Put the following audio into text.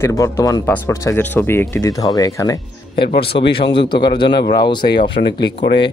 বর্তমান পাসপোর্ট সাইজের ছবি একটি দিতে হবে এখানে। এরপর ছবি সংযুক্ত করার জন্য ব্রাউজ এই অপশনে ক্লিক করে।